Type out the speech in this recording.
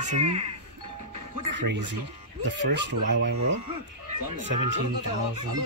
Crazy. The first YY World, 17,000.